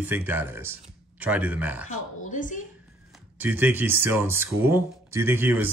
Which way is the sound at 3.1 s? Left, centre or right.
Centre.